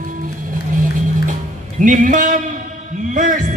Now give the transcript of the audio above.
Ni Ma'am Mercy.